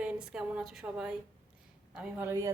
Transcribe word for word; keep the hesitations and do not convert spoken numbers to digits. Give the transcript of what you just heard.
Friends, কেমন আছো সবাই? আমি ভালোই।